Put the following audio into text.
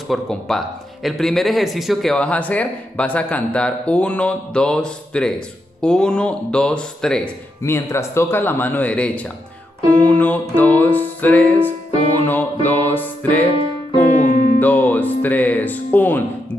Por compás. El primer ejercicio que vas a hacer, vas a cantar 1, 2, 3, 1, 2, 3, mientras tocas la mano derecha. 1, 2, 3, 1, 2, 3, 1, 2, 3, 1,